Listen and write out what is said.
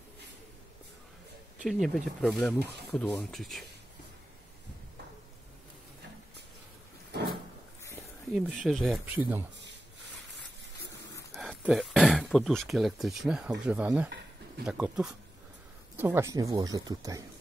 Czyli nie będzie problemu podłączyć. I myślę, że jak przyjdą te poduszki elektryczne ogrzewane dla kotów, to właśnie włożę tutaj.